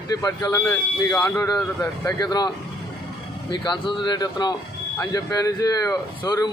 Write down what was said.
పట్టుకెళ్ళండి, మీకు on road తగ్గిస్తున్నాం, మీకు consult rate ఇస్తున్నాం అని చెప్పి అనేసి షోరూమ్.